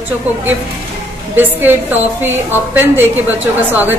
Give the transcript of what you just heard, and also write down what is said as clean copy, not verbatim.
बच्चों को gift, biscuit, toffee और पेन दे के बच्चों का स्वागत।